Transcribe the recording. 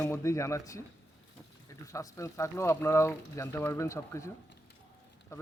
মধ্যেই জানাচ্ছি, একটু সাসপেন্স থাকলেও আপনারাও জানতে পারবেন সব কিছু। তবে।